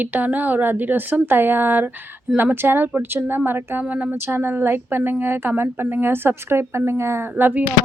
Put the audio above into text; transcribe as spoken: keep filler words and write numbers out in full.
ஸ்வீட்டான ஒரு அதிரசம் தயார். நம்ம சேனல் பிடிச்சிருந்தா மறக்காமல் நம்ம சேனல் லைக் பண்ணுங்கள், கமெண்ட் பண்ணுங்கள், சப்ஸ்கிரைப் பண்ணுங்கள். Love you.